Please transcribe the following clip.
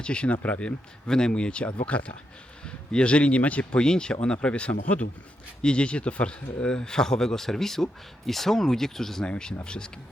Się na prawie, wynajmujecie adwokata. Jeżeli nie macie pojęcia o naprawie samochodu, jedziecie do fachowego serwisu i są ludzie, którzy znają się na wszystkim.